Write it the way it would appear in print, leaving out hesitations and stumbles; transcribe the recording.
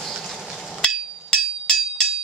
(no speech)